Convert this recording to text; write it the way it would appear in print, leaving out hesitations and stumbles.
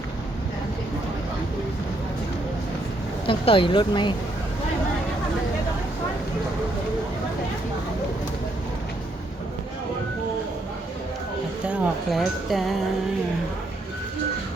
ต้องต่อยรถไหม จะออกแล้วจ้า